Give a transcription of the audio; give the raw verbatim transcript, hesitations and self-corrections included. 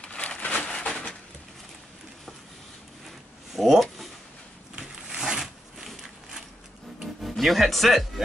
Oh. New headset.